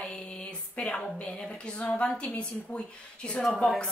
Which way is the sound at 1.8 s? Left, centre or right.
Centre.